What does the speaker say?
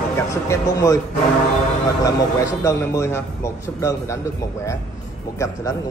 Một cặp sub kép 40 hoặc là một quẻ sub đơn 50 ha. Một sub đơn thì đánh được một quẻ, một cặp thì đánh.